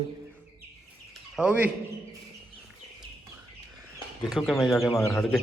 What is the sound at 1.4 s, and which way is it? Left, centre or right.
Speech, centre.